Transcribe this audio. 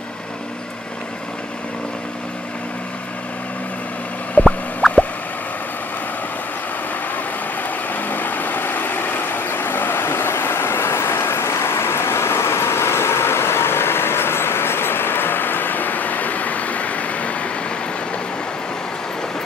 (no speech)